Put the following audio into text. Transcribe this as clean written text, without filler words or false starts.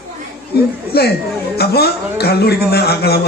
അല്ലേ? അപ്പൊ കള്ളുടിക്കുന്ന ആങ്ങളമാർ.